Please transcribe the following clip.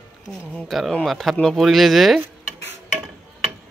কাৰো মাথাত নপৰিলে যে।